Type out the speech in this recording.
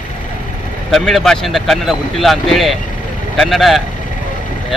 ತಮಿಳು ಭಾಷೆಯಿಂದ ಕನ್ನಡ ಹುಟ್ಟಿಲ್ಲ ಅಂತೇಳಿ ಕನ್ನಡ.